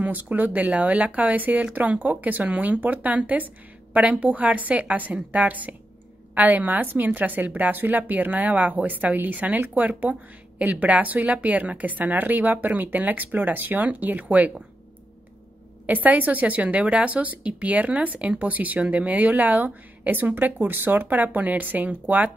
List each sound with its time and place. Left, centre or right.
0.0 s speech: right
15.9 s speech: right